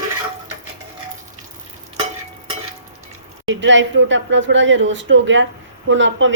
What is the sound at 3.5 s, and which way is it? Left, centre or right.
A woman's voice, right.